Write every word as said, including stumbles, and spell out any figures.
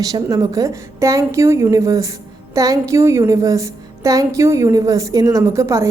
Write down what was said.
ശേഷം നമുക്ക് "Thank you, universe, thank you, universe, thank you, universe" എന്ന് നമുക്ക് പറയാം.